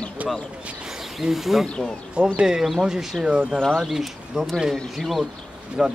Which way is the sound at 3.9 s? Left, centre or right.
Centre.